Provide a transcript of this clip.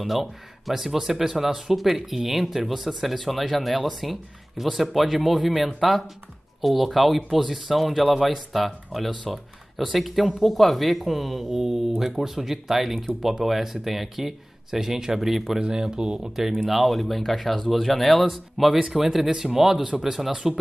Não, mas se você pressionar Super e Enter, você seleciona a janela assim e você pode movimentar o local e posição onde ela vai estar. Olha só. Eu sei que tem um pouco a ver com o recurso de tiling que o Pop! OS tem aqui. Se a gente abrir, por exemplo, o terminal, ele vai encaixar as duas janelas. Uma vez que eu entre nesse modo, se eu pressionar Super